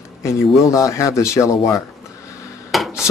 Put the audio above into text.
and you will not have this yellow wire.